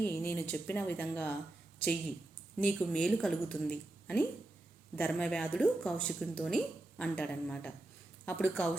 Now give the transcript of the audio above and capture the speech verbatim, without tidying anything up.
నేను చెప్పిన విధంగా చెయ్యి, నీకు మేలు కలుగుతుంది అని ధర్మవ్యాధుడు కౌశికునితోని అంటాడనమాట. అప్పుడు కౌ.